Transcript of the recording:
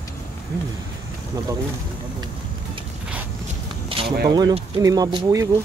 Mabango. Mabango, no? Eh, may mga bubuyog, oh.